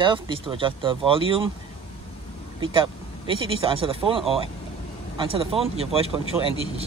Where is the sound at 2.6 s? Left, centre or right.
Centre.